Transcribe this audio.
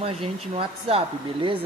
A gente no WhatsApp, beleza?